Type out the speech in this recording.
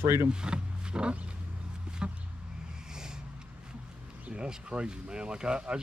Freedom. Right. Yeah, that's crazy, man. Like I